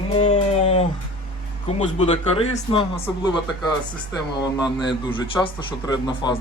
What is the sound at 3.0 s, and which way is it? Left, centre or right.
Mantra, centre.